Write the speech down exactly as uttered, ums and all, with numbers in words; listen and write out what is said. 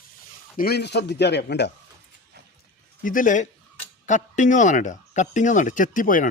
നിങ്ങൾ ഇനി ശ്രദ്ധിച്ചറിയാം, കണ്ടോ, ഇതിൽ കട്ടിങ് വന്നാണ് കേട്ടോ, കട്ടിങ് വന്നിട്ട് ചെത്തിപ്പോയാണ്.